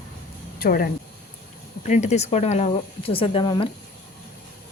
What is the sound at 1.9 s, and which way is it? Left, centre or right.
Speech, left.